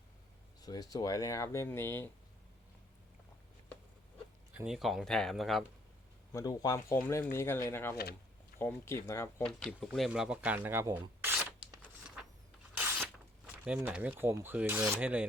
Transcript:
สวยๆเลยนะครับเล่มนี้ อันนี้ของแถมนะครับ มาดูความคมเล่มนี้กันเลยนะครับผม คมกริบนะครับ คมกริบทุกเล่มรับประกันนะครับผม เล่มไหนไม่คมคืนเงินให้เลย